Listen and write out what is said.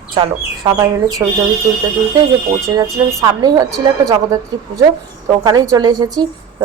চলো সবাই মিলে ছবি টবি তুলতে তুলতে যে পৌঁছে যাচ্ছিলাম, সামনেই হচ্ছিল একটা জগদ্ধাত্রী পুজো, তো ওখানেই চলে এসেছি। তো।